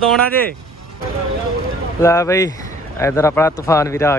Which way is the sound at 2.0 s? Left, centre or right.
Centre.